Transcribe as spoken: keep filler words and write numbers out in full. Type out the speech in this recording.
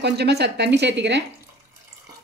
கொஞ்சமாக ச தண்ணி சேர்த்திக்கிறேன்.